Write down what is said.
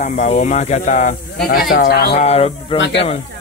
Vos más que hasta bajar. Preguntémosle.